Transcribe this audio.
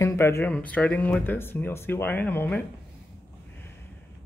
Bedroom, I'm starting with this, and you'll see why in a moment.